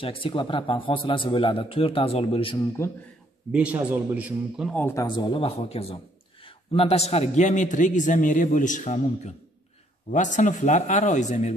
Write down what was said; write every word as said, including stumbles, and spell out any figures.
Siklopropan hosilasi bo'ladi, to'rt a'zoli bo'lishi mumkin, besh a'zoli bo'lishi mumkin, olti a'zoli va hokazo. Undan tashqari geometrik izomeriya bo'lishi ham mumkin va sinflararo izomer.